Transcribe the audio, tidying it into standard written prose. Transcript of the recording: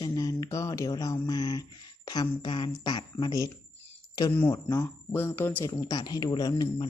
ฉะนั้นก็เดี๋ยวเรามาทำการตัดเมล็ด จนหมดเนาะเบื้องต้นเสร็จลุงตัดให้ดูแล้วหนึ่งเม